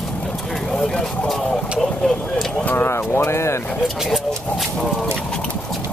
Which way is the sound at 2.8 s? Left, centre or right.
Left.